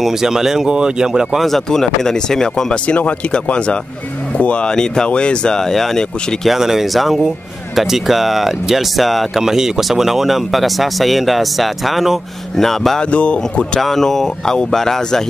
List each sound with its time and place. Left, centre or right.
0.0 s speech: centre
0.7 s speech: right
1.7 s speech: centre
2.9 s speech: left
5.6 s speech: centre
6.5 s speech: centre
9.4 s speech: centre
13.0 s speech: left
13.7 s speech: centre